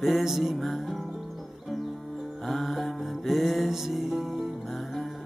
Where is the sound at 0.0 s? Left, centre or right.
Centre.